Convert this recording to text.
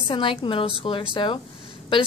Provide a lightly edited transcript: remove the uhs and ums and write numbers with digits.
In like middle school or so. But